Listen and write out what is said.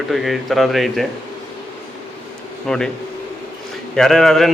ಈಗ ಈ ಥರ ಆದರೆ ಐತೆ ನೋಡಿ. ಯಾರ್ಯಾರಾದರೆ.